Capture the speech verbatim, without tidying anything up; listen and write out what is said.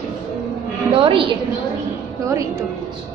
Dori ya? Dori itu.